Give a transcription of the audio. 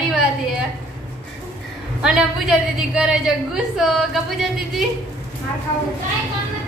વાત છે. અને પૂજા દીદી કરે છે ગુસ્સો. કા પૂજા દીદી?